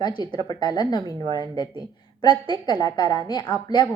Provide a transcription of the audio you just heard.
चित्रपटाला नवीन वळण देते. प्रत्येक कलाकाराने आपल्या.